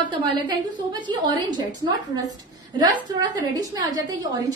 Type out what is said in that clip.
कमाल है, thank you so much. ये ऑरेंज है, it's not rust. Rust थोड़ा सा रेडिश में आ जाता है, ये ऑरेंज।